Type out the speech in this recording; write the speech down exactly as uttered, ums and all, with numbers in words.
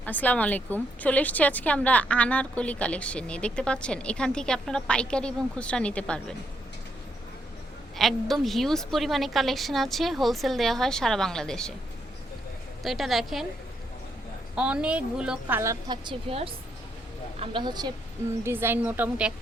আসসালামু আলাইকুম। চলে এসেছি আজকে আমরা আনারকলি কালেকশন নিয়ে। দেখতে পাচ্ছেন, এখান থেকে আপনারা পাইকারি এবং খুচরা নিতে পারবেন। একদম হিউজ পরিমাণে কালেকশন আছে, হোলসেল দেওয়া হয় সারা বাংলাদেশে। তো এটা দেখেন, অনেকগুলো কালার থাকছে ভিউয়ার্স। আমরা হচ্ছে ডিজাইন মোটামুটি এক।